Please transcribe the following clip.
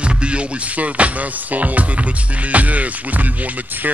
Be always serving, that's all up in between the ass with me wanna carry.